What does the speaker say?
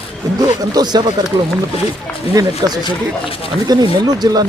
ఎంతో ఎంతో సేవా కార్యక్రమంలో ముందుంటుంది Indian red cross society. అందుకని నెల్లూరు జిల్లా.